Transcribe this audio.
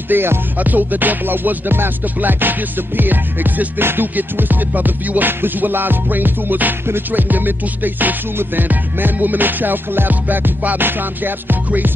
There. I told the devil I was the master black, he disappeared. Existence do get twisted by the viewer. Visualize brain tumors penetrating your mental state so sooner than man, woman, and child collapse back to bottom time gaps. Create.